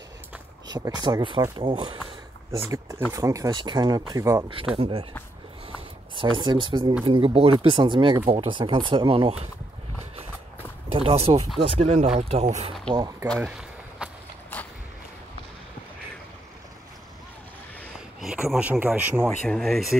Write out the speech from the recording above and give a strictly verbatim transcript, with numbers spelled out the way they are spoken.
Ich habe extra gefragt auch, es gibt in Frankreich keine privaten Strände. Das heißt, selbst wenn ein Gebäude bis ans Meer gebaut ist, dann kannst du ja immer noch, dann darfst du das Gelände halt darauf. Wow, geil. Hier könnte man schon geil schnorcheln, ey. Ich sehe